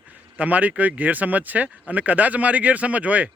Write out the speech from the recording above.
તમારી કોઈ ગેરસમજ છે અને કદાચ મારી ગેરસમજ હોય.